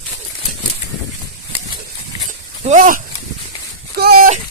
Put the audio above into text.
Wah. Koi.